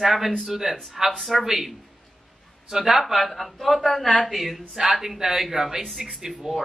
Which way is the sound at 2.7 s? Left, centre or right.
Centre.